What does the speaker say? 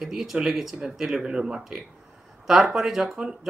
দিয়ে চলে গেছিলেন তেলেভেলোর মাঠে। তারপরে যখন